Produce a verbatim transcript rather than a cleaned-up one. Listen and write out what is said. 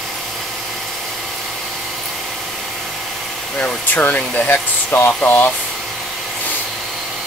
There, we're turning the hex stock off.